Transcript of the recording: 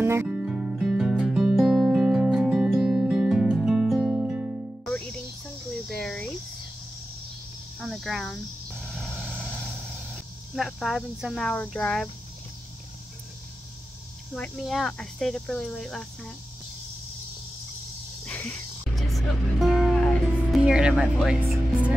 In there. We're eating some blueberries on the ground. About 5 and some hour drive. Wipe me out. I stayed up really late last night. Just opened my eyes. You hear it in my voice.